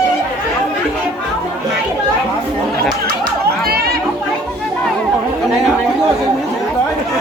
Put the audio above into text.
นะครับ